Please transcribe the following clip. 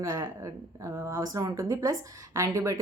అవసరం ఉంటుంది. Plus antibiotics.